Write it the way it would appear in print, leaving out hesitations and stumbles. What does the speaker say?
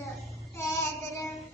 Pedra.